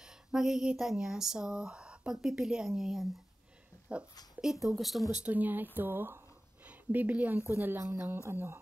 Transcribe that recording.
Makikita niya, so pagpipilian niya yan. Ito, gustong-gusto niya ito. Bibilihan ko na lang ng ano.